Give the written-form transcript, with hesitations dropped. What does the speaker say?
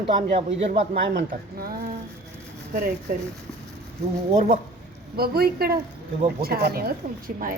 आमच्या विदर्भात माय म्हणतात. हा, खरंय खरंय. तू वर बघ. बघू इकडं. ते बघ फोटो. छान आहे हो तुमची माय.